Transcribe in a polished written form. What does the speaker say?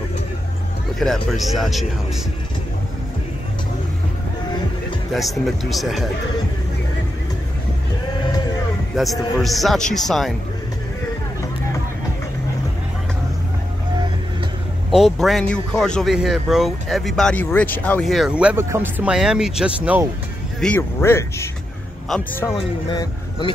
Look at that Versace house. That's the Medusa head. That's the Versace sign. All brand new cars over here, bro. Everybody rich out here. Whoever comes to Miami, just know, the rich. I'm telling you, man. Let me.